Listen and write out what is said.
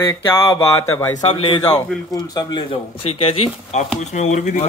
क्या बात है भाई, सब ले जाओ। बिल्कुल सब ले जाओ। ठीक है जी। आपको इसमें और भी दिखा।